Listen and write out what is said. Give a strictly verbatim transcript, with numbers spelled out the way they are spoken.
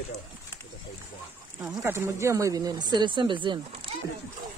Aha, kati muggyemu ebinene, seresembeze eno.